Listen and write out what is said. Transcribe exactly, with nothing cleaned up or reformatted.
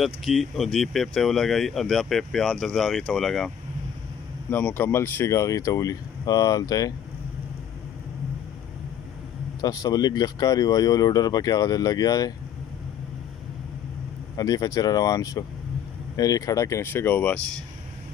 کی او دی پیپ ته ولګای او دا پیپ په هلته د هغې ته ولګا، دا مکمل شګه هغې ته ولي. هلته تاسو ته به لږ لږ ښکاري وه، یو لوډر پکې هغه دی لګیا دی، دې په چېرې روان شو، یاري کھړه کې شګه وباسي.